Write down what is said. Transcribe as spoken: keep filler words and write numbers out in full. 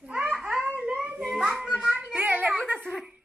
Ah, ah, Lele. Mira, le gusta su...